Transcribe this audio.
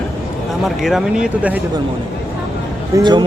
আমার গ্রামে নিয়ে তো দেখাইতে পারবো না।